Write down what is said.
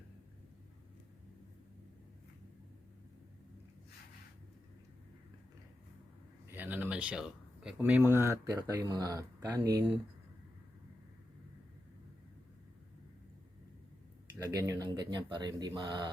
Ayan na naman siya, oh. Kaya kung may mga tira kayo mga kanin, lagyan nyo ng ganyan para hindi.